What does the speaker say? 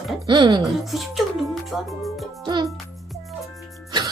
응. 그래서 90점은 넘을 줄 알았는데. 응.